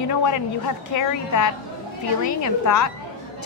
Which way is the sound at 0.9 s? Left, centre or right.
Left.